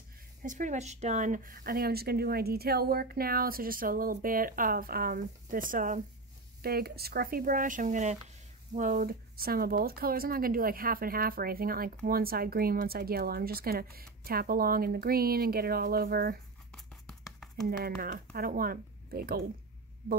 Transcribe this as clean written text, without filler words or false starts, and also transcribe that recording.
It's pretty much done. I think I'm just going to do my detail work now. So just a little bit of this big scruffy brush. I'm going to load some of both colors. I'm not going to do like half and half or anything, not like one side green, one side yellow. I'm just going to tap along in the green and get it all over. And then I don't want a big old